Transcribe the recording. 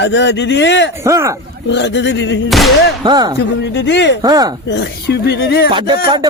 ಪಡ್ಡೆ ಪಡ್ಡೆ.